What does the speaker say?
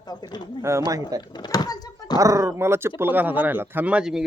हा, माहित आहे. अर, मला चप्पल घालायचा राहिला. थांब, माझी मी.